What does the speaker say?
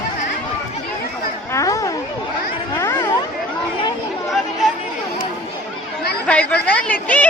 భయపడ్డా లిక్కి.